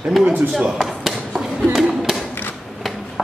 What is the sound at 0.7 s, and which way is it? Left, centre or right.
Chop, centre.